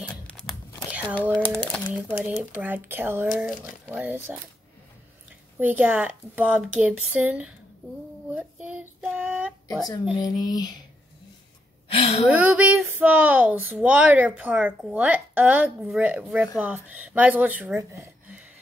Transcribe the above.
Keller, anybody? Brad Keller, like what is that? We got Bob Gibson. Ooh, what is that? It's a mini. Ruby Falls Water Park. What a rip-off. Might as well just rip it.